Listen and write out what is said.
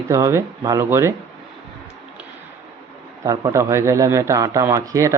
নিতে হবে ভালো করে। তারপরটা হয়ে গেলে আমি একটা আটা মাখিয়ে এটা।